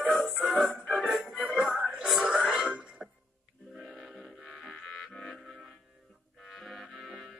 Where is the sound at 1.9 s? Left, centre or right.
Centre.